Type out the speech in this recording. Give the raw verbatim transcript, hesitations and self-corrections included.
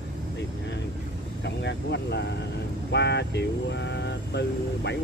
Thì cộng ra của anh là ba triệu tư bảy.